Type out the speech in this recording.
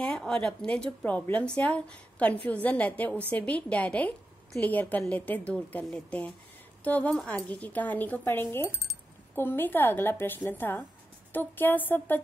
हैं और अपने जो प्रॉब्लम्स या कंफ्यूजन रहते हैं उसे भी डायरेक्ट क्लियर कर लेते हैं, दूर कर लेते हैं। तो अब हम आगे की कहानी को पढ़ेंगे। कुम्मी का अगला प्रश्न था, तो क्या सब